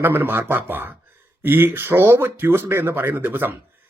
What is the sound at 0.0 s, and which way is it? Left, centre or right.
Speech, right.